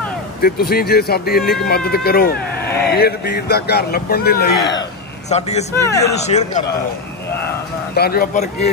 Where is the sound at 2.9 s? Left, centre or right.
Left.